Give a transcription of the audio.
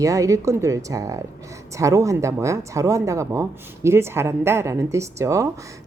일꾼들 자로한다 뭐야? 자로한다가 뭐? 일을 잘한다라는 뜻이죠.